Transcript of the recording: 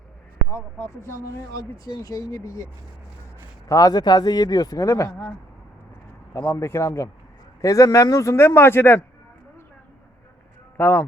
Al patlıcanlarını al git senin şeyini bir ye. Taze taze ye diyorsun öyle mi? Aha. Tamam Bekir amcam. Teyzem memnunsun değil mi bahçeden? Tamam.